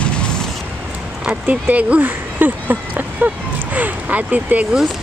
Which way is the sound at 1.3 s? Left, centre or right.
Right.